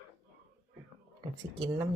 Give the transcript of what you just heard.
ก็สิกินนำ